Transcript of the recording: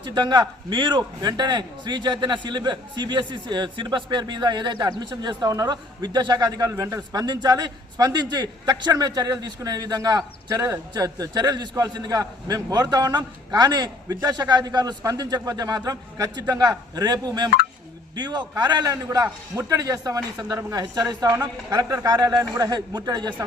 ఖచ్చితంగా మీరు వెంటనే శ్రీ చైతన్య సిబిఎస్ఈ సిలబస్ పేరు మీద ఏదైతే అడ్మిషన్ చేస్తూ ఉన్నారో విద్యాశాఖ అధికారులు వెంటనే స్పందించాలి. స్పందించి తక్షణమే చర్యలు తీసుకునే విధంగా చర్యలు తీసుకోవాల్సిందిగా మేము కోరుతా ఉన్నాం. కానీ విద్యాశాఖ అధికారులు స్పందించకపోతే మాత్రం ఖచ్చితంగా రేపు మేము DO కార్యాలయాన్ని కూడా ముట్టడి చేస్తామని ఈ సందర్భంగా హెచ్చరిస్తా ఉన్నాం. కలెక్టర్ కార్యాలయాన్ని కూడా ముట్టడి చేస్తాం.